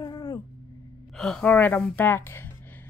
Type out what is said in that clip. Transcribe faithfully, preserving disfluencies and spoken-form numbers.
Alright, I'm back.